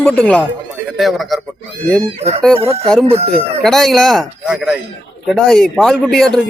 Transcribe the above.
கரும்புட்டுங்களா? Ettayapuram கரும்பட்டு. Ettayapuram கரும்புட்டு. கெடாய்ங்களா? கிடாய். பால் குட்டியாட்டு.